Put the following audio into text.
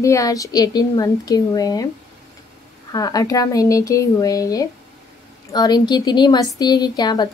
आज 18 मंथ के हुए हैं, हाँ 18 महीने के ही हुए हैं ये। और इनकी इतनी मस्ती है कि क्या बताऊँ।